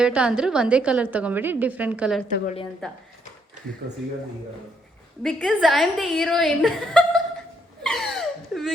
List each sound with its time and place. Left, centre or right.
0.0 s a woman's voice: centre
2.2 s a woman's voice: left
3.8 s speech: right
5.2 s a woman's voice: centre
7.9 s a sound: centre